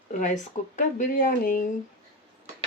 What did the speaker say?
Rice cooker biryani.